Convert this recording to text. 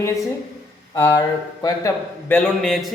নিয়েছি আর কয়েকটা বেলুন নিয়েছি।